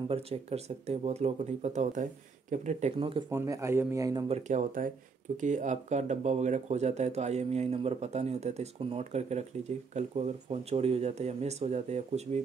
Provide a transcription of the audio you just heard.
Number check कर सकते हैं। बहुत लोगों को नहीं पता होता है कि अपने टेक्नो के फ़ोन में IMEI number क्या होता है, क्योंकि आपका डब्बा वगैरह खो जाता है तो IMEI number पता नहीं होता है, तो इसको नोट करके रख लीजिए। कल को अगर फ़ोन चोरी हो जाता है या मिस हो जाता है या कुछ भी।